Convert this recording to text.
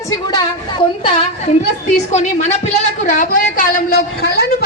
నుంచి కూడా కొంత ఇంట్రెస్ట్ తీసుకొని మన పిల్లలకు రాబోయే కాలంలో కళను.